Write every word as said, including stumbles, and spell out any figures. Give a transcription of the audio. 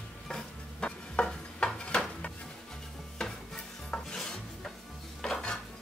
(no speech)